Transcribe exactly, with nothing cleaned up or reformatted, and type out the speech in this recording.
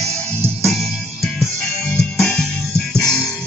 (no speech)